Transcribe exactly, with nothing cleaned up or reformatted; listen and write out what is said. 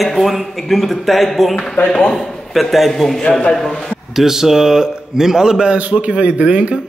Tijdbon, ik noem het de tijdbom. Tijdbom? Per tijdbom. Ja, tijdbom. Dus uh, neem allebei een slokje van je drinken.